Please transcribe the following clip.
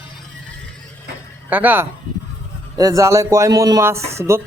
কাকা, এ জালে কয় মন মাছ ধরতে?